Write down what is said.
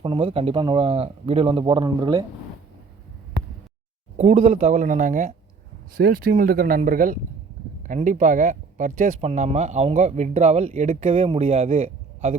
பண்ணும்போது கண்டிப்பாக வீடியோவில் வந்து போடுற நண்பர்களே. கூடுதல் தகவல் என்னென்னாங்க, சேல்ஸ் டீமில் இருக்கிற நண்பர்கள் கண்டிப்பாக பர்ச்சேஸ் பண்ணாமல் அவங்க விட்ராவல் எடுக்கவே முடியாது. அது.